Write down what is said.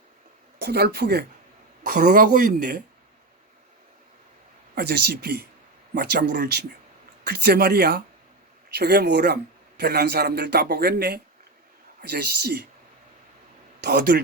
고달프게 걸어가고 있네. 아저씨 B 맞장구를 치며 글쎄 말이야. 저게 뭐람. 별난 사람들 다 보겠네. 아저씨 C 더들.